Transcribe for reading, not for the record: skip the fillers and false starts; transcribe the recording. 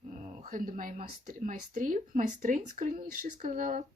хендмейд майстрів, майстринь, скоріше сказала.